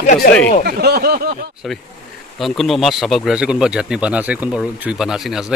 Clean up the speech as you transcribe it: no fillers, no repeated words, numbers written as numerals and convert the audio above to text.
Sabi, tahan kunba mas sapha kuri ase, kunba chutney bana ase, kunba aru jui bana ase, ena ase.